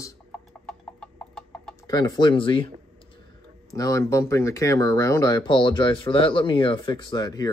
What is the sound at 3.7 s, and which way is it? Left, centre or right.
Speech, centre.